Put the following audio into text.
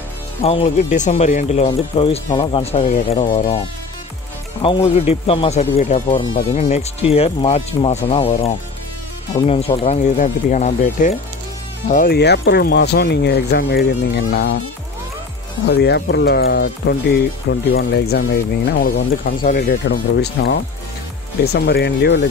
அவங்களுக்கு டிசம்பர் எண்டில் வந்து ப்ரொவிஷ்னலும் கன்சாலிடேட்டடும் வரும். அவங்களுக்கு டிப்ளமா சர்டிஃபிகேட் எப்போ வரும்னு பார்த்தீங்கன்னா next year March மாதம் தான் வரும் அப்படின்னு வந்து சொல்கிறாங்க. இதுதான் இப்போதைக்கான அப்டேட்டு. அதாவது ஏப்ரல் மாதம் நீங்கள் எக்ஸாம் எழுதியிருந்தீங்கன்னா, அதாவது ஏப்ரல் 2021 எக்ஸாம் எழுதிருந்தீங்கன்னா உங்களுக்கு வந்து கன்சாலிடேட்டடும் ப்ரொவிஷ்னலும் டிசம்பர் எண்ட்லேயோ இல்லை.